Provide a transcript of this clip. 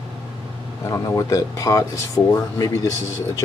I don't know what that pot is for. Maybe this is